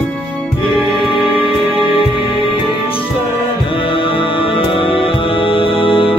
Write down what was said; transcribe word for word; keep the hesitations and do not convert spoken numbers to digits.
Istenem.